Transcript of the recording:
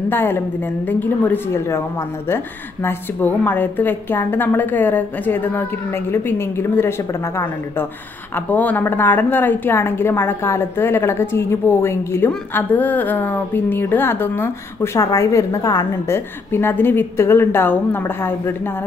എന്തായാലും ഇതിനെന്തെങ്കിലും ഒരു ചീയൽ രോഗം വന്നത് നശിച്ചു പോകും. മഴയത്ത് വെക്കാണ്ട് നമ്മൾ കെയർ ചെയ്ത് നോക്കിയിട്ടുണ്ടെങ്കിൽ പിന്നെങ്കിലും ഇത് രക്ഷപ്പെടുന്ന കാണുന്നുണ്ട് കേട്ടോ. അപ്പോൾ നമ്മുടെ നാടൻ വെറൈറ്റി ആണെങ്കിൽ മഴക്കാലത്ത് ഇലകളൊക്കെ ചീഞ്ഞു പോകുമെങ്കിലും അത് പിന്നീട് അതൊന്ന് ഉഷാറായി വരുന്ന കാണുന്നുണ്ട്. പിന്നെ അതിന് വിത്തുകൾ ഉണ്ടാവും. നമ്മുടെ ഹൈബ്രിഡിന് അങ്ങനെ.